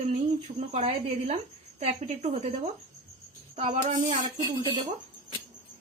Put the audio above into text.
এমনি শুকনো কড়াইয়ে দিয়ে দিলাম। তো এক পিঠ একটু হতে দেবো। তো আবারও আমি আর এক পিঠ উল্টে দেবো।